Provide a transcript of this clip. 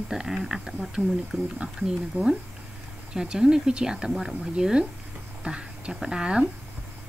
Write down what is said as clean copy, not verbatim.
ទៅអានអត្ថបទជាមួយអ្នកគ្រូទាំងអស់គ្នាណាកូន។ ចា អញ្ចឹងនេះគឺជាអត្ថបទរបស់យើង។ តោះចាប់ផ្ដើម។